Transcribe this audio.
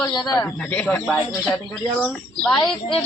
Bike નું setting કરી આલો ને. બાઈક એક.